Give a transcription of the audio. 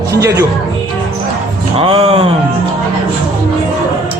신제주. 아.